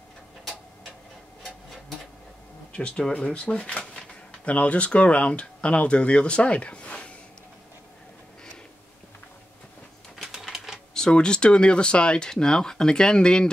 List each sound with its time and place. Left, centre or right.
2.7 s speech: centre
10.3 s typewriter: centre
10.9 s speech: centre